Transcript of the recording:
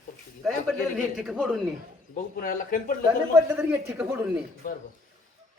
कमी पडलं तर हे ठिक फोडून ने. बघू पुन्हा याला कमी पडलं तर कमी पडलं तर हे ठिक फोडून ने. बरं बरं.